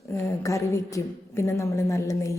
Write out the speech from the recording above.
കറി വയ്ക്കും. പിന്നെ നമ്മൾ നല്ല നെയ്യ്.